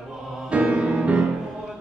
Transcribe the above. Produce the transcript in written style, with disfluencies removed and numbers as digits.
One.